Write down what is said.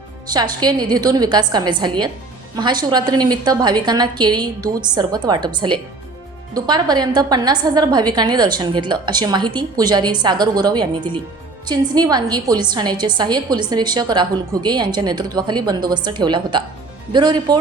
शासकीय निधीतून विकास कामे झाली आहेत. महाशिवरात्रीनिमित्त भाविकांना केळी, दूध, सरबत वाटप झाले. दुपारपर्यंत 50,000 भाविकांनी दर्शन घेतलं, अशी माहिती पुजारी सागर गुरव यांनी दिली. चिंचणी वांगी पोलीस ठाण्याचे सहाय्यक पोलीस निरीक्षक राहुल घुगे यांच्या नेतृत्वाखाली बंदोबस्त ठेवला होता. Bureau report.